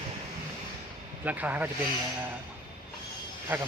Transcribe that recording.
หลังคาก็จะเป็น ค่ากำ